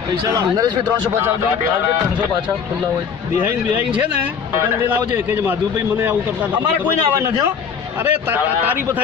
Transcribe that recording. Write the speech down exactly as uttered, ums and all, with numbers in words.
પૈસા લાવ. નરેશભાઈ, ત્રણસો પચાસ. આવજો, ત્રણસો પાછા ખુલ્લા હોય. બિહાઇન્ડ બિહાઇન્ડ છે ને, બધાને લઈને આવજે કે માધુભાઈ મને આવું કરતા હતા. અમારે કોઈને આવવા નથી હો. અરે, તા- તા- તારી.